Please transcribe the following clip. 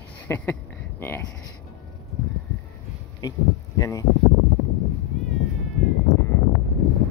ねえ。じゃあね。